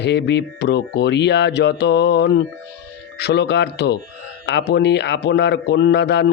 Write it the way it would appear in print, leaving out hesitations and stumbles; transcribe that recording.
হে বিপ্র করিয়া যতন। শ্লোকার্থ: আপনি আপনার কন্যাদান।